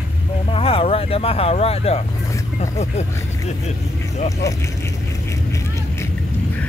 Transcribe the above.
Man, my house right there, my house right there.